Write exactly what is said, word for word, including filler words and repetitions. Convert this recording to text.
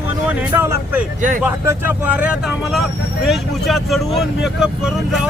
One one हिंडावं लागतंय. पहाटेच्या पाऱ्यात आम्हाला वेशभूषा चढवून मेकअप करून जावं.